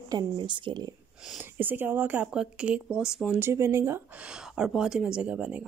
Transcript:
10 minutes के लिए। इससे क्या होगा कि आपका केक बहुत स्पॉन्जी बनेगा और बहुत ही मज़े का बनेगा।